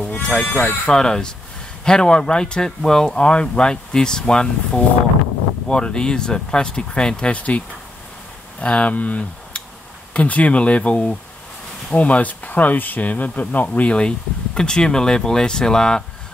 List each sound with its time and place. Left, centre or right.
0.5 s speech: left
0.8 s speech: centre
3.2 s speech: left
13.9 s speech: centre